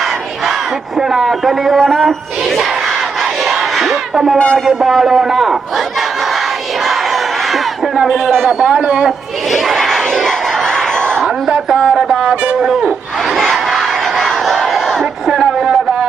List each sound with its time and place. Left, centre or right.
0.9 s a man's voice: centre
3.4 s battle cry: centre
4.4 s speech: centre
4.6 s a man's voice: centre
8.0 s a man's voice: centre
9.7 s crowd: centre
11.4 s speech: centre
13.3 s battle cry: centre
15.3 s a sound: centre